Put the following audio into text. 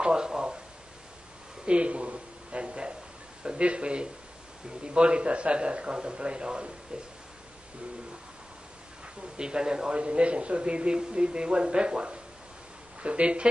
Cause of aging and death. So this way, the Bodhisattvas contemplate on this dependent origination. So they went backward. So they take